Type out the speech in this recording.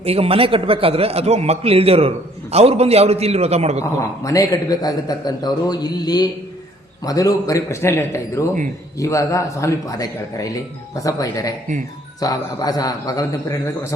ಈಗ ಮನೆ ಕಟ್ಟಬೇಕಾದ್ರೆ ಅಥವಾ ಮಕ್ಳು ಇಲ್ದೇ ಇರೋರು ಅವ್ರು ಬಂದು ಯಾವ ರೀತಿ ಇಲ್ಲಿ ವ್ರತ ಮಾಡಬೇಕು? ಮನೆ ಕಟ್ಟಬೇಕಾಗಿರ್ತಕ್ಕಂಥವ್ರು ಇಲ್ಲಿ ಮೊದಲು ಬರೀ ಪ್ರಶ್ನೆ ಹೇಳ್ತಾ ಇದ್ರು, ಇವಾಗ ಸ್ವಾಮಿ ಪಾದ ಕೇಳ್ತಾರೆ. ಇಲ್ಲಿ ಬಸಪ್ಪ ಇದ್ದಾರೆ. ಸೊ ಭಗವಂತನ.